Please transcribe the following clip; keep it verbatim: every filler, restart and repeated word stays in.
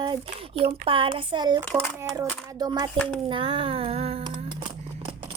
Yung parcel ko meron na dumating na.